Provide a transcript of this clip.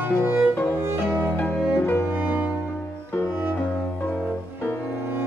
(no speech)